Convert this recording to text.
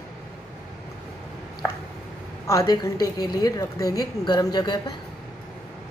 आधे घंटे के लिए रख देंगे गर्म जगह पर।